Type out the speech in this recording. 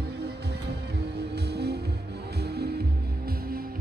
(no speech)